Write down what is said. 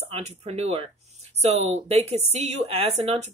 Entrepreneur. So they could see you as an entrepreneur.